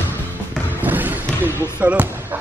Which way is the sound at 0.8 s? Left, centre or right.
Right.